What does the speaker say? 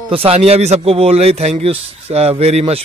तो सानिया भी सबको बोल रही thank you very much.